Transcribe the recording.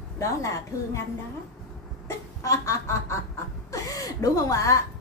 Đó là thương anh đó. Đúng không ạ?